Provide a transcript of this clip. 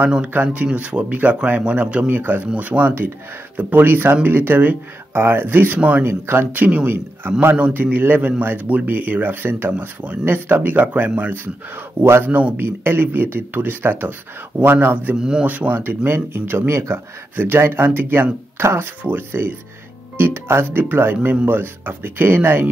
Manhunt continues for bigger crime, one of Jamaica's most wanted. The police and military are this morning continuing a manhunt in the 11 miles Bull Bay area of St. Thomas for Nesta Bigga Crime Morrison, who has now been elevated to the status one of the most wanted men in Jamaica. The Joint Anti-Gang Task Force says it has deployed members of the K9